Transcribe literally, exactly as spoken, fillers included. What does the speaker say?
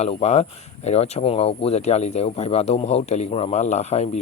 လို့ပါ။အဲ့တော့ခြောက် ကိုး ကိုး ကိုး တစ် လေး သုညကို Viber သို့မဟုတ် Telegram မှာလာဟိုင်းပြီး